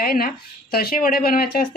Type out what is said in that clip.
आहे ना, तसे वडे बनवायचे असते.